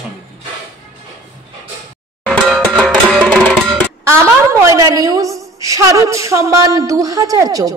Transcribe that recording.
সমিতি। আমার ময়না নিউজ শারদ সম্মান 2024।